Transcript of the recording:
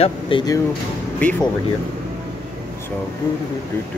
Yep, they do beef over here. So.